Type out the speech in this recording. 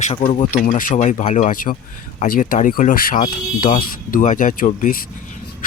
আশা করব তোমরা সবাই ভালো আছো। আজকের তারিখ হলো 7/10/2024।